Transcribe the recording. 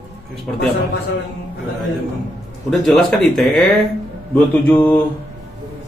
Seperti apa? Pasal-pasal yang akan diajukan. Udah jelas kan ITE 27.